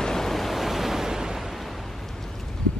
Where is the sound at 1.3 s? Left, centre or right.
Centre.